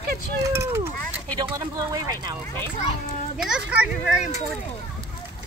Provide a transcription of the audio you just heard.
Look at you! Hey, don't let them blow away right now, okay? Yeah, those cards are very important.